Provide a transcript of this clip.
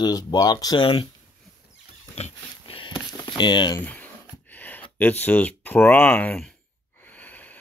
This box in, and it says Prime.